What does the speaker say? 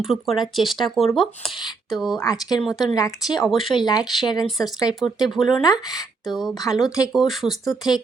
Improve করার চেষ্টা করব। তো আজকের মতন রাখছি। অবশ্যই like, share and subscribe করতে ভুলো না। তো ভালো থেকো, সুস্থ থেকো।